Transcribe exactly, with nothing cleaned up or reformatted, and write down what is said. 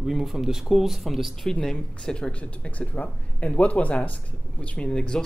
Removed from the schools, from the street name, et cetera, et cetera, et cetera. And what was asked, which means an exhaustive